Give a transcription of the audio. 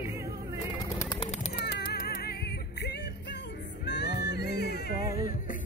In the name of the Father,